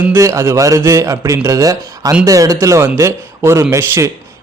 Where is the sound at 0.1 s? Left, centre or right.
Right.